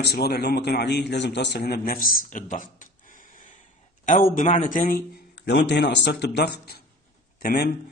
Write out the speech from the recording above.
نفس الوضع اللي هم كانوا عليه، لازم تأثر هنا بنفس الضغط. أو بمعنى تاني، لو انت هنا أثرت بضغط، تمام.